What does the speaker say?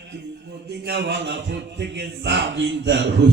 তুমি মদিনাওয়ালা প্রত্যেকে জামিনদার।